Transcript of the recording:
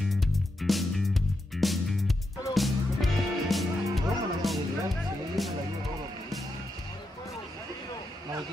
No me la tengo que llevar, sí, me la llevo todos los días. No me.